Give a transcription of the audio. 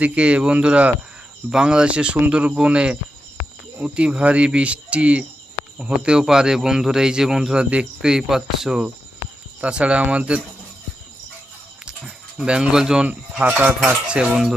দিকে বন্ধুরা বাংলাদেশের সুন্দরবনে অতি ভারী বৃষ্টি হতেও পারে বন্ধুরা। এই যে বন্ধুরা দেখতেই পাচ্ছ। তাছাড়া আমাদের বেঙ্গল জোন ফাঁকা থাকছে বন্ধু।